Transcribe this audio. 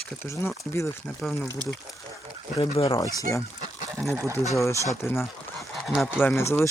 Тож, ну, білих, напевно, буду прибирати. Я не буду залишати на плем'я.